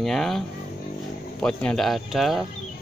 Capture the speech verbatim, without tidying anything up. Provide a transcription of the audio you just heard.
Potnya tidak ada.